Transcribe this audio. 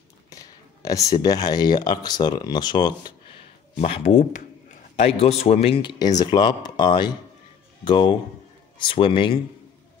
السباحة هي أكثر نشاط محبوب. I go swimming in the club. I go swimming.